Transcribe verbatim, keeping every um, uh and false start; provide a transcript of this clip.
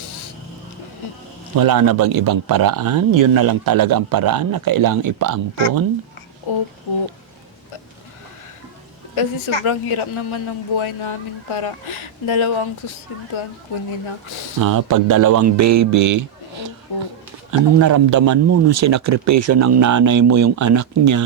Wala na bang ibang paraan? Yun na lang talaga ang paraan na kailangang ipaampon? Opo. Kasi sobrang hirap naman ng buhay namin para dalawang sustentuhan po nila. Ah, pag dalawang baby, Opo. anong naramdaman mo nung sinakripisyo ng nanay mo yung anak niya?